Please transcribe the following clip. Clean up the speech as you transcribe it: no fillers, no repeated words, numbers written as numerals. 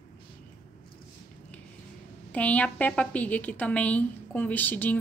Tem a Peppa Pig aqui também, com um vestidinho.